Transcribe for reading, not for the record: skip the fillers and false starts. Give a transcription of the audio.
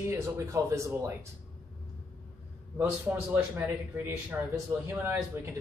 Is what we call visible light. Most forms of electromagnetic radiation are invisible to human eyes, but we can